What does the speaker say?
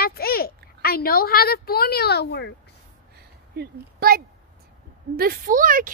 That's it. I know how the formula works. But before.